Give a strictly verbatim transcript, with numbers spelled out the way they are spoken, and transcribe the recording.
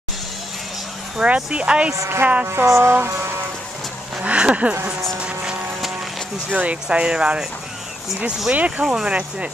We're at the ice castle. He's really excited about it. You just wait a couple minutes and it